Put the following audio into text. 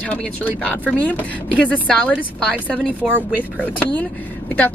Tell me it's really bad for me because the salad is $5.74 with protein. Like, that's